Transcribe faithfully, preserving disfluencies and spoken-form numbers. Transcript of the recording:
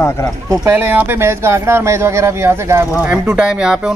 आंकड़ा। तो पहले यहाँ पे मेज का आंकड़ा और मेज वगैरह भी यहाँ से गायब होता है। Time to time यहाँ पे।